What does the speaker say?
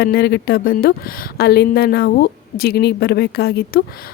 ಬನ್ನೇರುಘಟ್ಟ ಬಂದು ಅಲ್ಲಿಂದ ನಾವು ಜಿಗಣಿಗೆ ಬರಬೇಕಾಗಿತ್ತು.